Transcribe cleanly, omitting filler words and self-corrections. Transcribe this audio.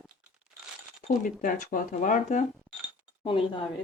Pul bitter çikolata vardı. Onu ilave.